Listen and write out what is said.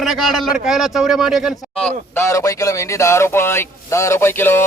10 रुपये किलो भेंडी, 10 रुपये, 10 रुपये किलो.